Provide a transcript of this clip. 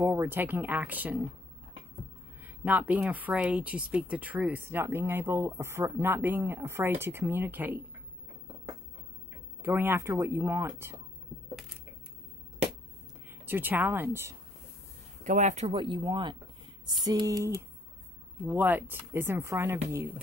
Forward, taking action. Not being afraid to speak the truth. Not being afraid to communicate. Going after what you want. It's your challenge. Go after what you want. See what is in front of you.